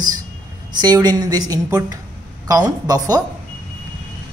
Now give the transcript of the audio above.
Saved in this input count buffer.